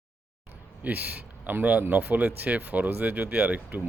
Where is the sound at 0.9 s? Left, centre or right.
Right.